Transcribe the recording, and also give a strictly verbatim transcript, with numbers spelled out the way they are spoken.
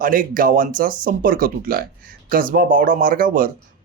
अनेक गावांचा संपर्क तुटला आहे. कसबा बावडा मार्गावर.